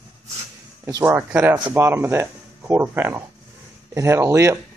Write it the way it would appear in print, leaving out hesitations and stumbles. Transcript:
It's where I cut out the bottom of that quarter panel. It had a lip.